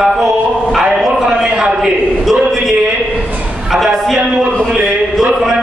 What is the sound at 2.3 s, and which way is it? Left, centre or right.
Speech, centre.